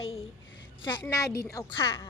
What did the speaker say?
แซะหน้าดินเอาค่ะ